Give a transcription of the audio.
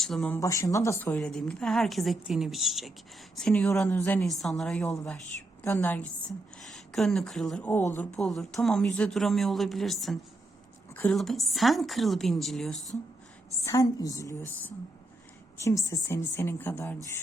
Açılımın başında da söylediğim gibi herkes ektiğini biçecek. Seni yoran, üzen insanlara yol ver. Gönder gitsin. Gönlü kırılır, o olur, bu olur. Tamam, yüze duramıyor olabilirsin. Sen kırılıp inciliyorsun. Sen üzülüyorsun. Kimse seni senin kadar düşün.